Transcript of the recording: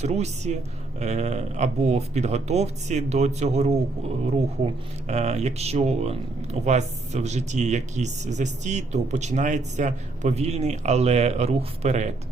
Русі або в підготовці до цього руху. Якщо у вас в житті якийсь застій, то починається повільний, але рух вперед.